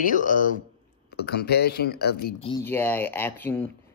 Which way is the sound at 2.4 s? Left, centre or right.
Centre.